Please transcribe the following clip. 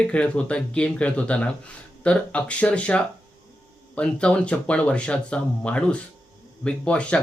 खेळत होता, गेम खेळत होता ना, तर अक्षरशः 55-56 वर्षाचा माणूस बिग बॉसच्या.